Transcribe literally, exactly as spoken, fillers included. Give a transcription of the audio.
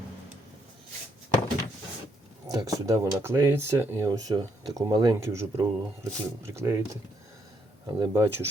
Так, сюди вона клеїться. Я ось таку маленьку вже пробував приклеїти. Але бачу,